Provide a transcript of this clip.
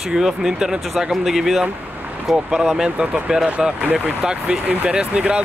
Што ги видов на интернет, што сакам да ги видам, ко парламентот, операта и некои такви интересни градби.